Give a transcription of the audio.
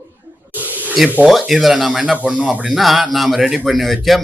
இப்போ இதில் நாம் என்ன பண்ணோம் அப்படின்னா, நாம் ரெடி பண்ணி வச்ச